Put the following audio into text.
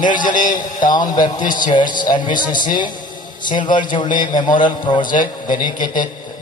Nirjuli Town Baptist Church, NBCC Silver Jubilee Memorial Project dedicated